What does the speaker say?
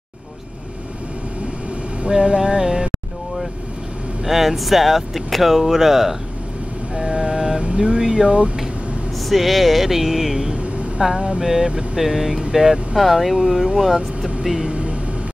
Well, I am North and South Dakota. I'm New York City. I'm everything that Hollywood wants to be.